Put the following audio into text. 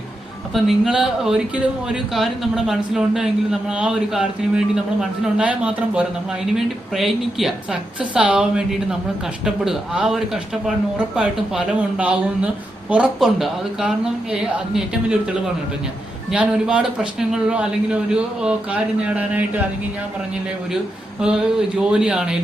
അപ്പം നിങ്ങൾ ഒരിക്കലും ഒരു കാര്യം നമ്മുടെ മനസ്സിലുണ്ടെങ്കിൽ നമ്മൾ ആ ഒരു കാര്യത്തിന് വേണ്ടി നമ്മുടെ മനസ്സിലുണ്ടായാൽ മാത്രം പോരാ, നമ്മൾ അതിന് വേണ്ടി പ്രയത്നിക്കുക. സക്സസ് ആവാൻ വേണ്ടിയിട്ട് നമ്മൾ കഷ്ടപ്പെടുക. ആ ഒരു കഷ്ടപ്പാടിന് ഉറപ്പായിട്ടും ഫലമുണ്ടാകുമെന്ന് ഉറപ്പുണ്ട്. അത് കാരണം അതിന് ഏറ്റവും വലിയൊരു തെളിവാണ് കേട്ടോ. ഞാൻ ഒരുപാട് പ്രശ്നങ്ങളിലോ അല്ലെങ്കിൽ ഒരു കാര്യം നേടാനായിട്ട്, അല്ലെങ്കിൽ ഞാൻ പറഞ്ഞില്ലേ ഒരു ജോലിയാണെങ്കിലും.